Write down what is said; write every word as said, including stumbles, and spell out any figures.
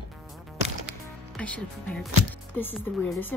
I should have prepared this. This is the weirdest.